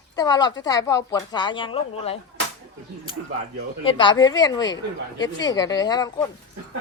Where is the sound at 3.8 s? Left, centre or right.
Centre.